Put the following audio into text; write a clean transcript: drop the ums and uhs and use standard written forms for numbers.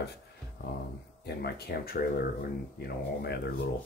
In my camp trailer and, you know, all my other little